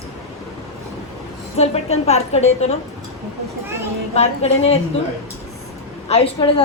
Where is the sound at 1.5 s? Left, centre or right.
Centre.